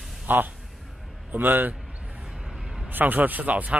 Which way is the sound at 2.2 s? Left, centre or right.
Centre.